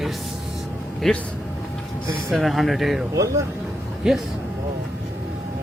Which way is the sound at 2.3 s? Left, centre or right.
Centre.